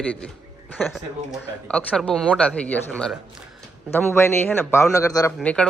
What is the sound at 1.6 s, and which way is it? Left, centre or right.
A man's voice, centre.